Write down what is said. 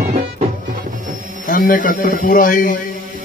NA 71 पूरा ही।